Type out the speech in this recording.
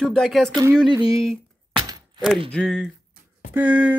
Diecast community. Eddie G. Peace.